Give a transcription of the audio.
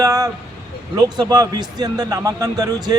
લોકસભા 20ની અંદર નામાંકન કર્યું છે.